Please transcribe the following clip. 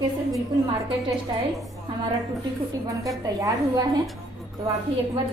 से बिल्कुल market style हमारा टूटी फ्रूटी बनकर तैयार हुआ है। तो आप भी एक बार।